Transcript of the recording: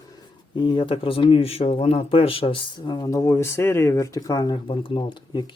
І я так розумію, що вона перша з нової серії вертикальних банкнот, які